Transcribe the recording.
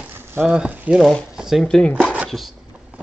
You know, same thing. Just.